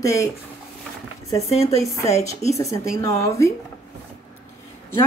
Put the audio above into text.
67 e 69. Já